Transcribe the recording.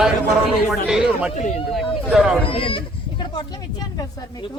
మట్టి. ఇక్కడ పొట్లం ఇచ్చాను కదా సార్ మీకు.